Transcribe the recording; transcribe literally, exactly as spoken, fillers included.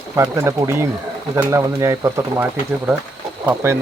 മരത്തിന്റെ പൊടിയും ഇതെല്ലാം വന്ന് ഞാൻ ഇപ്പുറത്തോട്ട് മാറ്റിയിട്ട് ഇവിടെ പപ്പയും.